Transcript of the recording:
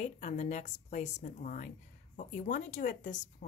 On the next placement line. What you want to do at this point